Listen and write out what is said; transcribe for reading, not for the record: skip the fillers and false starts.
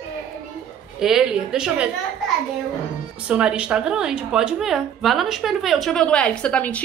Ele? Deixa eu ver. O seu nariz tá grande, pode ver. Vai lá no espelho ver. Deixa eu ver o do Eric, você tá mentindo?